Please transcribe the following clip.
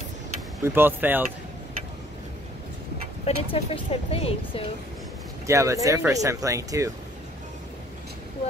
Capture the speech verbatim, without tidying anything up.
We both failed. But it's our first time playing, so. Yeah, but it's their first time playing too.